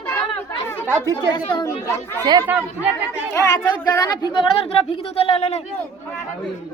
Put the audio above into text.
তাও ফিরছে। সে। আচ্ছা দাদা, না ফিকবে, তোরা ফিকি দৌ তাহলে।